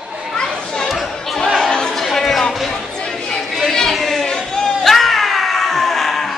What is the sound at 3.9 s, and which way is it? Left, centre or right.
Chatter, centre.